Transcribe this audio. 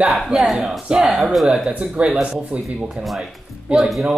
That, but you know, so I really like that. It's a great lesson. Hopefully people can like be like, you know.